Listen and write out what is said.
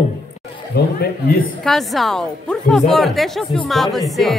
Vamos ver isso. Casal, por favor, deixa eu filmar vocês.